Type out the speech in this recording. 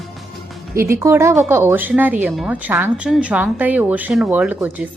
ఇది కూడా ఒక ఓషనారియము. చాంగ్చున్ జాంగ్టై ఓషన్ వరల్డ్కి వచ్చేసి.